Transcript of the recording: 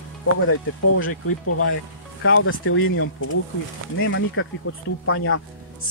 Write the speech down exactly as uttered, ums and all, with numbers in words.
Pogledajte, položaj klipova je kao da ste linijom povukli, nema nikakvih odstupanja.